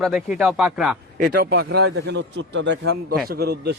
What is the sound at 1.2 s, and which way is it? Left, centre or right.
A man's voice, right.